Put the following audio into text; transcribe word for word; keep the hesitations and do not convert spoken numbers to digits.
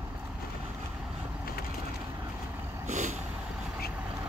(no speech)